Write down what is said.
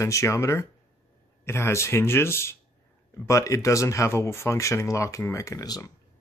Potentiometer. It has hinges, but it doesn't have a functioning locking mechanism.